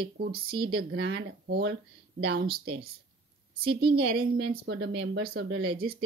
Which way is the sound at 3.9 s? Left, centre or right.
Right.